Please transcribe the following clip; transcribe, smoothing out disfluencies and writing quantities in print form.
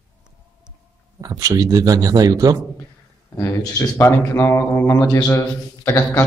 A przewidywania na jutro? Jutrzejszy sparring, no mam nadzieję, że tak jak w